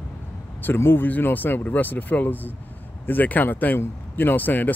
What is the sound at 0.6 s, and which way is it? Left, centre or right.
Speech, left.